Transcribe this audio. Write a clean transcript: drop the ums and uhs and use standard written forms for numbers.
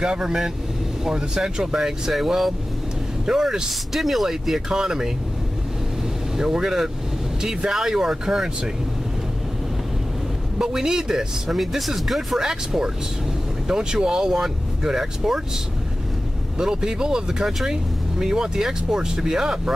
Government or the central bank say, well, in order to stimulate the economy, you know, we're going to devalue our currency. But we need this. I mean, this is good for exports. I mean, don't you all want good exports? Little people of the country? I mean, you want the exports to be up, right?